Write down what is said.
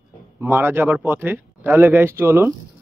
মারা যাবার পথে। তাহলে গাইস চলুন।